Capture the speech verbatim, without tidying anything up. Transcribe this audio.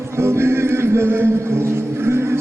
Тобі, ненько.